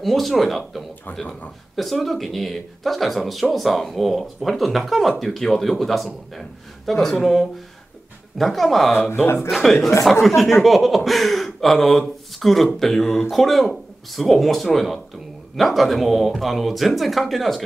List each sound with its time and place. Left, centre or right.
0.0 s speech: centre
9.1 s speech: left
9.5 s speech: centre